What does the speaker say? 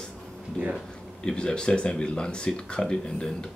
Do. If it's abscess, then we lance it, cut it, and then the